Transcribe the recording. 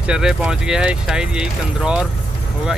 चर्रे पहुंच गया है, शायद यही कंदरौर होगा।